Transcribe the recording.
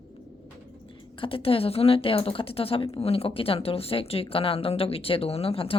카테터에서 손을 떼어도 카테터 삽입 부분이 꺾이지 않도록 수액 주입관을 안정적 위치에 놓은 후 반창.